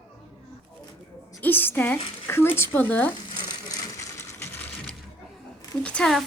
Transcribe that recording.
İşte kılıç balığı. İki taraf.